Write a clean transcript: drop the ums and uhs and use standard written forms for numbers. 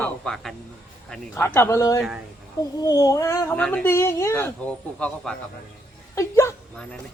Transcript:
เขาฝากคันคันหนึ่ง ขากลับมาเลย ใช่ครับ โอ้โหนะทำไมมันดีอย่างเงี้ย ก็โทรปุ๊บเขาก็ฝากกลับมาเลย ไอ้ยะ มานั้น